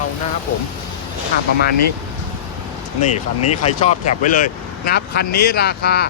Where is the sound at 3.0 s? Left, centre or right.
Centre.